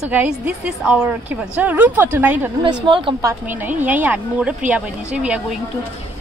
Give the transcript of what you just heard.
So guys, this is our के भन्छ, room for tonight भनौँ न, स्मल कम्पार्टमेन्ट है। यहीँ हामी, म र प्रिया बहिनी चाहिँ we are going to.